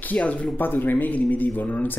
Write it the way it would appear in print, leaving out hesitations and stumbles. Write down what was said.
Chi ha sviluppato il remake di MediEvil non